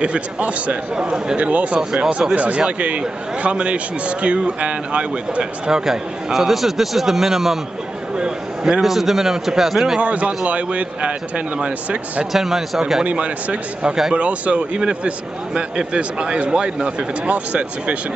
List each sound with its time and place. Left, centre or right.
0.0 s a man's voice: right
5.4 s speech: right
5.9 s a man's voice: centre
8.8 s a man's voice: centre
9.9 s a man's voice: right
12.3 s a man's voice: centre
13.0 s a man's voice: right